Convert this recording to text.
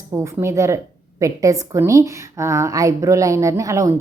Spoof మీద పెట్టేసుకుని eyebrow లైనర్ని అలా.